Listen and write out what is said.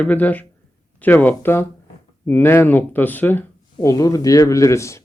Kaybeder. Cevap da N noktası olur diyebiliriz.